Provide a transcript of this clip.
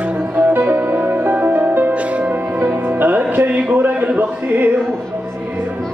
Akka i yura deg lbext-iw,